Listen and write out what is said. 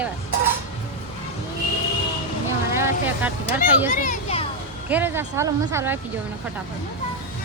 મહેમાન આવ્યા છે, કાર્તિક હરખાઈ જશે. ઘેરે જશે. હાલો, મસાલો આપી દો મને ફટાફટ.